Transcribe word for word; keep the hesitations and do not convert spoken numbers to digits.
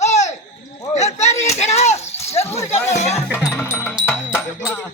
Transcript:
என் பேரு கேட்டடா, என் ஊரு கேட்டடா.